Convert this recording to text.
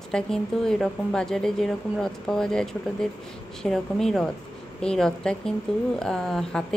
রথটা কিন্তু এরকম বাজারে যেরকম রথ পাওয়া যায় ছোটদের, সেরকমই রথ। এই রথটা কিন্তু হাতে।